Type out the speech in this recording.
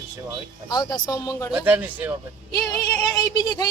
સેવા હોય. આવતા સોમ મંગળ. બધાની સેવા બધી. એ બીજી થઈ.